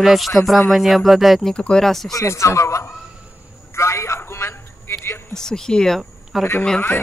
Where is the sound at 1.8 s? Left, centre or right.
Centre.